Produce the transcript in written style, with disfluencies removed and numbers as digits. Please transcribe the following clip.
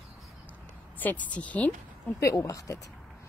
Setzt sich hin und beobachtet.